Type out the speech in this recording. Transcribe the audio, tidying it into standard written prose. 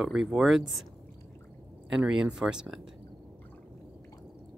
Rewards and reinforcement.